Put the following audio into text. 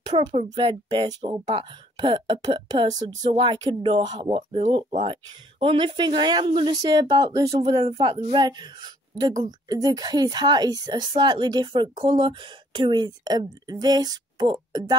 Proper red baseball bat person, so I can know what they look like. Only thing I am going to say about this, other than the fact that red, his hat is a slightly different colour to his this, but that.